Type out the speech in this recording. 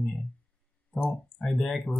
Então, a ideia é que